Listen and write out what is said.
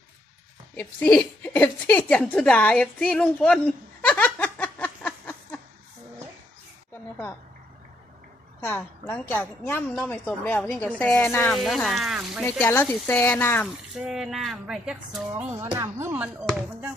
FC จันสุดา FC ลุงพล กันนะคะ ค่ะ หลังจากย่ำหน่อไม้ส้มแล้วที่ก็แช่น้ำนะคะแม่จ๋าเราสิแช่น้ำ แช่น้ำไว้จักสองหัวน้ำหึ่มมันออกมันจัง